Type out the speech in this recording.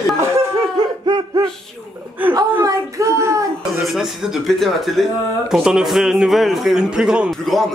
Oh my god. Vous avez décidé de péter ma télé pour t'en offrir une nouvelle, une plus grande. Plus grande.